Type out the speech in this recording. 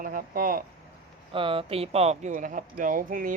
นะครับ ก็ ตีปอกอยู่นะครับ เดี๋ยวพรุ่งนี้